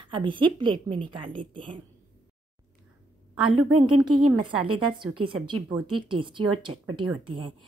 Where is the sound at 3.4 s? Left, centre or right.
Right.